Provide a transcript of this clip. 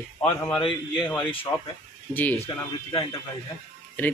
और हमारे ये हमारी शॉप है जी, इसका नाम रितिका एंटरप्राइज है।